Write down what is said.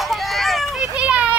PTA.